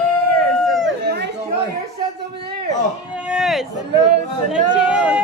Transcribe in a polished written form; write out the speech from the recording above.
Cheers! Over there. Oh. Cheers! Hello, hello.